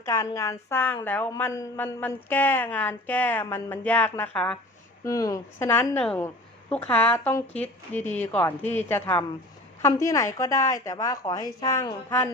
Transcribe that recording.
การงานสร้างแล้วมันแก้งานแก้มันยากนะคะ ฉะนั้นหนึ่งลูกค้าต้องคิดดีๆก่อนที่จะทำที่ไหนก็ได้แต่ว่าขอให้ช่างท่าน